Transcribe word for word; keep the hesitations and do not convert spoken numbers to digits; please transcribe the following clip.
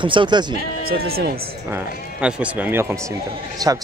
خمسة وثلاثين. خمسة وثلاثين ونص. آه ألف وسبعمية وخمسين درهم. شحال؟